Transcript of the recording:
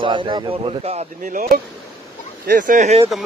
बात है, ये बहुत का आदमी लोग कैसे है तुम?